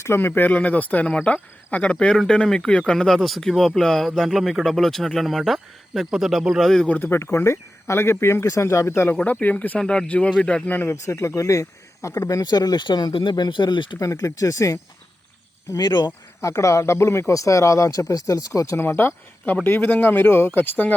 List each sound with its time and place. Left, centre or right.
0.0 s speech: left; by 6.7 s centre
7.0 s speech: left
9.1 s speech: left
9.8 s speech: centre
10.7 s speech: left
11.0 s speech: left
12.2 s speech: left
14.0 s speech: left
15.7 s speech: left
16.4 s speech: left
18.8 s speech: left